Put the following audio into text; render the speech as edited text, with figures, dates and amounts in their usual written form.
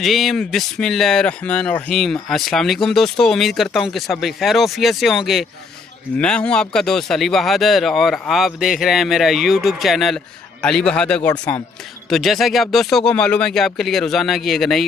जी बिस्मिल्लाहिर्रहमानिर्रहीम। अस्सलाम वालेकुम दोस्तों, उम्मीद करता हूँ कि सब खैर आफ़ियत से होंगे। मैं हूँ आपका दोस्त अली बहादुर और आप देख रहे हैं मेरा YouTube channel Ali Bahadur goat farm. तो जैसा कि आप दोस्तों को मालूम है कि आपके लिए रोज़ाना की एक नई।